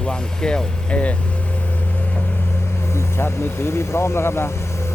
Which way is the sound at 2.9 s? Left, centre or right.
Left.